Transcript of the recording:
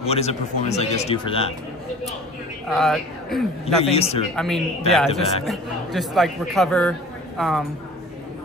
What does a performance like this do for them? Nothing. You're used to I mean, yeah, just like recover.